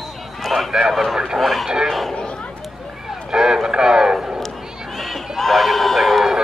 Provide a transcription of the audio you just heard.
Punt down by number 22, Jared McCall. Vikings will take over.